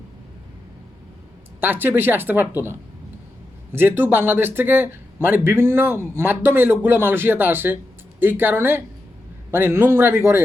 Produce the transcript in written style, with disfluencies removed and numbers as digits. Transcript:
তার চেয়ে বেশি আসতে পারতো না। যেহেতু বাংলাদেশ থেকে মানে বিভিন্ন মাধ্যমে এই লোকগুলো মালয়েশিয়াতে আসে, এই কারণে মানে নোংরামি করে।